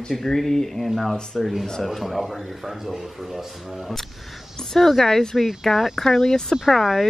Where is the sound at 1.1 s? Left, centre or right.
Left.